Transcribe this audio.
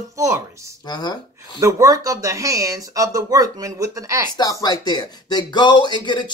Forest. Uh-huh. The work of the hands of the workman with an axe. Stop right there. They go and get a